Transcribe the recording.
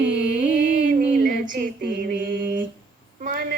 నిలచితివి. మన.